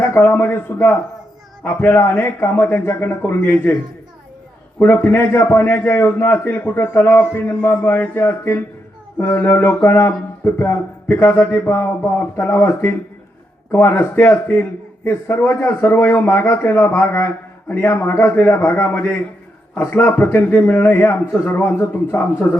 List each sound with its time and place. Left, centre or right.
0.0 s a man's voice: left
4.8 s a man's voice: left